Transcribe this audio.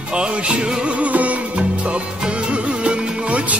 Aşığım taptın.